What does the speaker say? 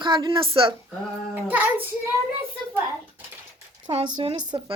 Kalbi nasıl? Tansiyonu 0. Tansiyonu 0.